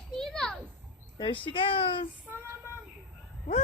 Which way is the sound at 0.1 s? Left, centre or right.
Centre.